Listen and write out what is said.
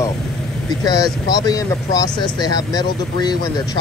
Because probably in the process they have metal debris when they're chopping.